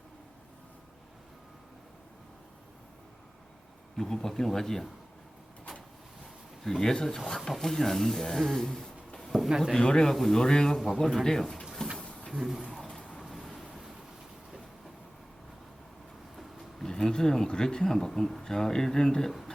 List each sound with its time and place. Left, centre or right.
3.9 s speech: centre
6.7 s speech: centre
10.8 s speech: centre
11.9 s a sound: left
12.4 s speech: centre
12.9 s a sound: left
13.2 s vehicle: centre
16.3 s vehicle: centre
16.8 s speech: centre